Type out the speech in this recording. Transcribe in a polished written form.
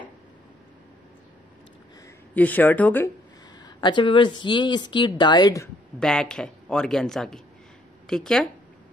ये शर्ट हो गई। अच्छा व्यूअर्स, ये इसकी डाइड बैक है ऑर्गेन्जा की, ठीक है।